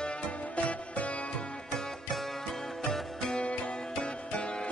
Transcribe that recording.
(no speech)